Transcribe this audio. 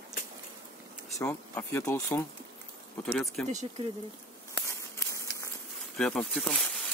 Все, afiyet olsun по-турецки. Teşekkür ederim. Приятного аппетита.